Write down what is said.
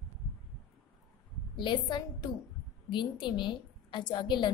Lesson 2 गिनती में आज आगे।